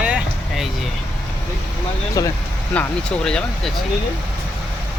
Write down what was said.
এই যে চলেন না, নিচে উপরে যাবেন, যাচ্ছি।